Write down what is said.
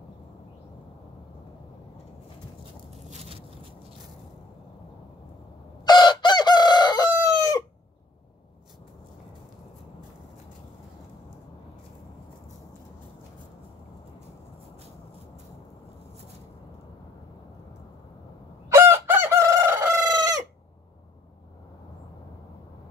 (no speech)